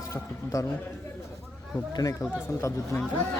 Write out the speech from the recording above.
খুব দারুণ, খুব টেনে খেলতেছেন তাজউদ্দিন আঙ্কেল।